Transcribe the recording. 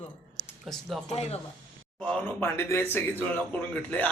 कसं दाखवतो भावानो, भांडी धुवायची सगळी जुळणा करून घेतले.